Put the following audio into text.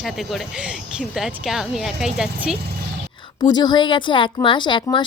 সাথে করে, কিন্তু আজকে আমি একাই যাচ্ছি। পুজো হয়ে গেছে এক মাস, এক মাস।